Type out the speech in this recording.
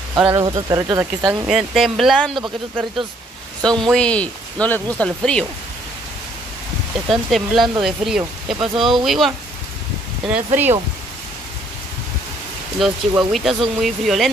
Ahora los otros perritos aquí están, miren, temblando, porque estos perritos son muy... no les gusta el frío. Están temblando de frío. ¿Qué pasó, Wiwa? ¿Tenés frío? Los chihuahuitas son muy friolentos.